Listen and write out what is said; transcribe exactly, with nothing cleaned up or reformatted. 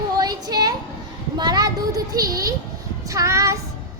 હોય છે. મારા દૂધથી છાશ.